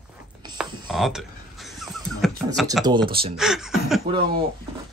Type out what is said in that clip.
あて。そっち堂々としてんだ。これはもう。